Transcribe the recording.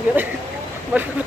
Gitu.